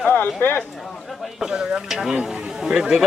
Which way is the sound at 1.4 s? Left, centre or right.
Centre.